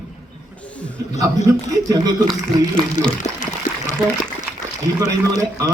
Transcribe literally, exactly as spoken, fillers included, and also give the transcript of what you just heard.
അതിനും ഞങ്ങൾക്കൊരു സ്ത്രീ വേണ്ടി വന്നു. അപ്പോ ഈ പറയുന്ന പോലെ.